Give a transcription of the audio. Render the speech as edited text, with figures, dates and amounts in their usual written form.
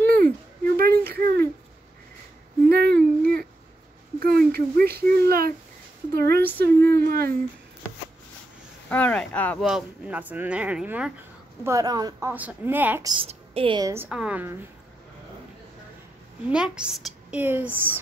Me, your buddy Kermit. And I'm going to wish you luck for the rest of your life. Alright, well, nothing there anymore. But, also, next is.